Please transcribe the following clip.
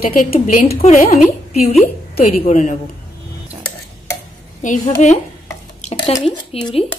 এটাকে একটু ব্লেন্ড করে আমি পিউরি তৈরি করে নেব। এইভাবে একটা আমি পিউরি